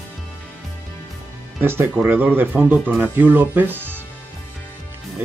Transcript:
Este corredor de fondo, Tonatiuh López.